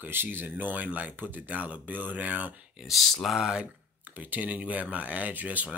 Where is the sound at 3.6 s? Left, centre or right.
Right.